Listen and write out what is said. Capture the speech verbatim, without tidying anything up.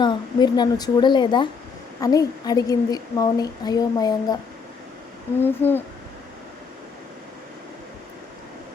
మీరు నన్ను చూడలేదా? అని అడిగింది మౌని అయోమయంగా. ఊహూ.